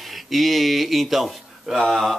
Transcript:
E então,